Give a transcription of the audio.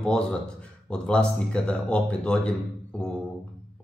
Pozvat od vlasnika da opet dođem u